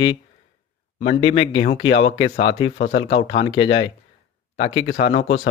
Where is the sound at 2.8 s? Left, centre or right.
Left.